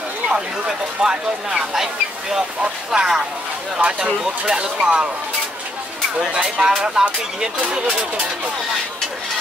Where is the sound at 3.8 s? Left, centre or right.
Right.